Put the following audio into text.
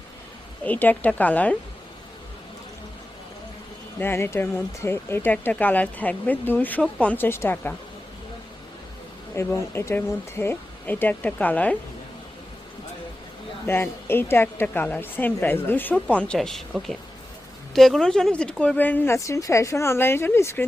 এইটা একটা কালার, দেন এটার মধ্যে এটা একটা কালার থাকবে, 250 টাকা। এবং এটার মধ্যে এটা একটা কালার, দেন এইটা একটা colour, same price 250। ওকে, তো এগুলোর জন্য ভিজিট করবেন নাসরিন ফ্যাশন। অনলাইনের জন্য স্ক্রিন।